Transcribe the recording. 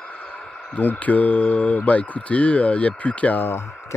Donc, bah écoutez, il n'y a plus qu'à